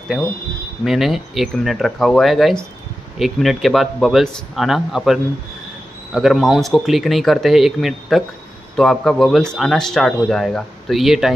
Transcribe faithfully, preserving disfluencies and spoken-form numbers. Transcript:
हो। मैंने एक मिनट रखा हुआ है गाइस। एक मिनट के बाद बबल्स आना, अपन अगर माउस को क्लिक नहीं करते हैं एक मिनट तक तो आपका बबल्स आना स्टार्ट हो जाएगा। तो ये टाइम।